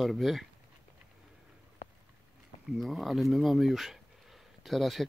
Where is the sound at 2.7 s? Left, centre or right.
Centre.